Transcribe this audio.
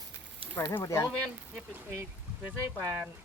ไปให้หมดแดง โอ้แม่นเฮ็ดไปใส่ปลา